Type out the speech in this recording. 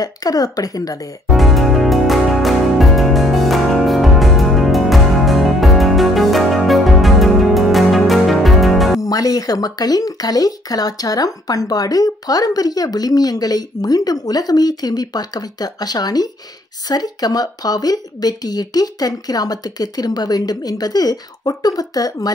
கருதப்படுகின்றது. மலையக மக்களின் கலை, கலாச்சாரம், பண்பாடு, பாரம்பரிய விழுமியங்களை மீண்டும் உலகமே திரும்பி பார்க்க வைத்த அஷானி சரிகம பாவில் வெற்றியீட்டி தன் கிராமத்துக்கு திரும்ப வேண்டும் என்பது ஒட்டுமொத்த.